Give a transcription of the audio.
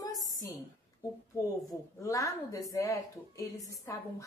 Assim, o povo lá no deserto, eles estavam